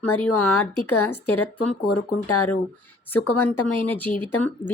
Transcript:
మరియు ఆర్థిక స్థిరత్వం కోరుకుంటారు. సుఖవంతమైన జీవితం.